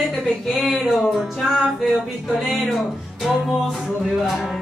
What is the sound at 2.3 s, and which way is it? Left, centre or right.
Music, centre.